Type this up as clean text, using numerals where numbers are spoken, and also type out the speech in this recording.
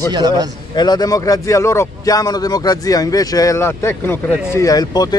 È la democrazia, loro chiamano democrazia, invece è la tecnocrazia, è il potere.